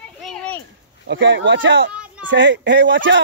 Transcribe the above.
Ring, ring. Okay, watch out. Say, hey, watch out.